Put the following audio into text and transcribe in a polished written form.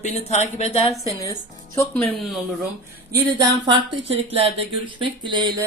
Beni takip ederseniz çok memnun olurum. Yeniden farklı içeriklerde görüşmek dileğiyle.